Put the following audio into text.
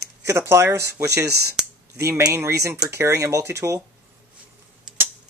It's got the pliers, which is the main reason for carrying a multi-tool.